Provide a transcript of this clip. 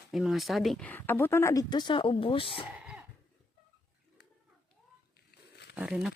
May mga sabing. Abot na dito sa ubos. Ari na.